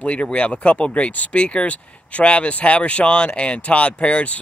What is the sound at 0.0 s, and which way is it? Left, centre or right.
Speech, left.